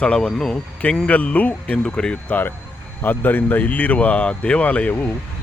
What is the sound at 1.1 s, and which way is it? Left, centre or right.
A man's voice, centre.